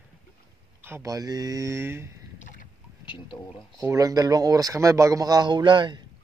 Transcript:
Kabali. 80 oras. Kulang 2 oras kami bago makahulay.